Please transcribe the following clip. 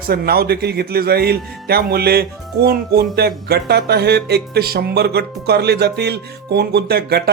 नाव देखील घेतले जाईल. त्यामुळे कोण कोणत्या गटात आहेत, 1 ते 100 गट पुकारले जातील, कोणकोणत्या गटात.